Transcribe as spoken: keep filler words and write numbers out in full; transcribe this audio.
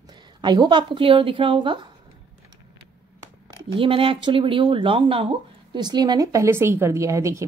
I hope आपको clear दिख रहा होगा। ये मैंने actually video long ना हो तो इसलिए मैंने पहले से ही कर दिया है। देखिए।